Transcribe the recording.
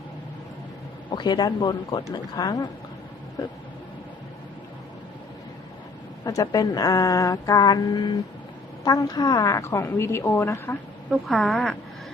โอเค ด้านบนกดหนึ่งครั้ง ปึ๊บ มันจะเป็นการ ตั้งค่าของวิดีโอนะคะ ลูกค้า